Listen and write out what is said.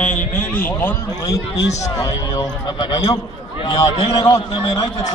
4-3 võitis Kalju, Nõmme Kalju ja teine koht Nõmme United.